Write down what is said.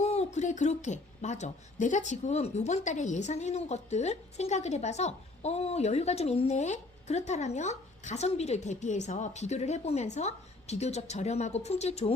그래, 그렇게. 맞아. 내가 지금 요번 달에 예산해 놓은 것들 생각을 해봐서 여유가 좀 있네. 그렇다면 가성비를 대비해서 비교를 해보면서 비교적 저렴하고 품질 좋은